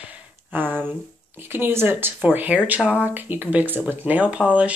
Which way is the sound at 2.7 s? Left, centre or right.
Centre.